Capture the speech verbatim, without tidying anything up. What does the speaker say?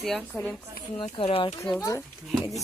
Siyah kalem kutusuna karar kıldı. Edis.